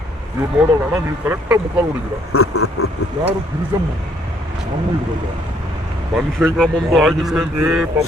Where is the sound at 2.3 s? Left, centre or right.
Left.